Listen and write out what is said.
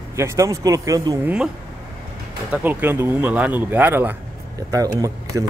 Já estamos colocando uma. Já tá colocando uma lá no lugar, olha lá. Já tá uma sendo